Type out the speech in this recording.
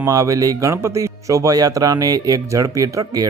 આવેલી ગણપતિ શોભાયાત્રાને એક ઝડપી ટ્રકે.